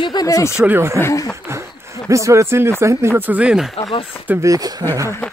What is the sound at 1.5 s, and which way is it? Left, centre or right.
Speech, right.